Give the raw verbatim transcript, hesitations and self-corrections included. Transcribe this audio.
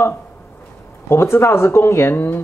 我不知道是公元。